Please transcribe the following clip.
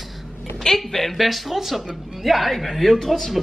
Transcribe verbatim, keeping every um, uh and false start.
Ik ben best trots op me. Ja, ik ben heel trots op me.